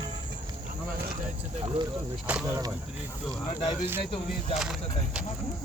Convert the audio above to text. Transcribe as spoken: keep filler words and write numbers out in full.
Diabetes নাই তো, উনি যা বলছে তাই।